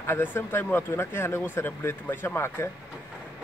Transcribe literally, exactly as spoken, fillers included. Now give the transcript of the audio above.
At the same time, twĩna kĩeha nĩ gũ celebrate maica make.